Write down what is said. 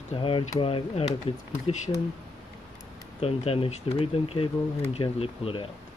The hard drive out of its position, don't damage the ribbon cable, and gently pull it out.